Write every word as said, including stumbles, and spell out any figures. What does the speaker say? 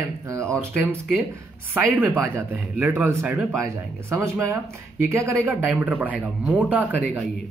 और स्टेम्स के साइड में पाए जाते हैं, लेटरल साइड में पाए जाएंगे। समझ में आया? ये क्या करेगा? डायमीटर बढ़ाएगा, मोटा करेगा ये।